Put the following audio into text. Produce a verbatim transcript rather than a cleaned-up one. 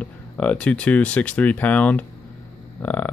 Uh, two two six three pound. Uh,